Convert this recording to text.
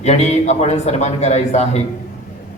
यांनी आपण सन्मान करायचा आहे.